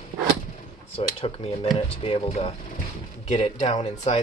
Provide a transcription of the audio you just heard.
So it took me a minute to be able to get it down inside.